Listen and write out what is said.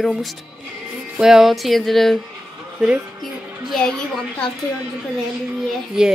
Almost. Well, it's the end of the video. You want to have 200 by the end of the year. Yeah.